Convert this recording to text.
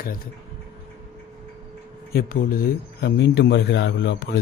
எப்பொழுது மீண்டும் வருகிறார்களோ அப்பொழுது.